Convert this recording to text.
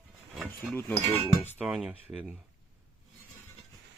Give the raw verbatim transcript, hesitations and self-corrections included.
В абсолютно доброму стані, ось видно.